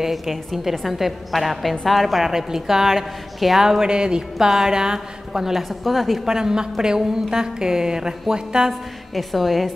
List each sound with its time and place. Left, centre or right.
0.0 s a woman's voice: centre
3.6 s a woman's voice: centre
6.2 s a woman's voice: centre
9.1 s a woman's voice: centre